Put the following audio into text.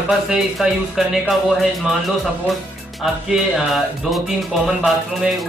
Purpose है इसका use करने का वो है, मान लो सपोज आपके 2-3 कॉमन बाथरूम है।